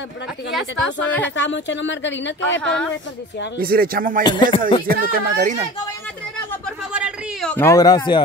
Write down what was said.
Prácticamente todo, solo le estábamos echando margarina, que es para no desperdiciarla. Y si le echamos mayonesa diciendo que es margarina. Vayan a traer agua, por favor, al río. No, gracias.